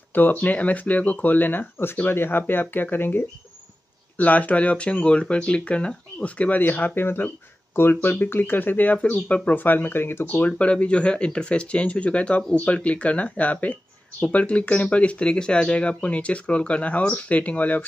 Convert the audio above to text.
तो अपने MX player को खोल लेना। उसके बाद यहाँ पे आप क्या करेंगे, लास्ट वाले ऑप्शन गोल्ड पर क्लिक करना। उसके बाद यहाँ पे मतलब गोल्ड पर भी क्लिक कर सकते हैं या फिर ऊपर प्रोफाइल में करेंगे। तो गोल्ड पर अभी जो है इंटरफेस चेंज हो चुका है, तो आप ऊपर क्लिक करना। यहाँ पे ऊपर क्लिक करने पर इस तरीके से आ जाएगा। आपको नीचे स्क्रॉल करना है और सेटिंग वाले ऑप्शन।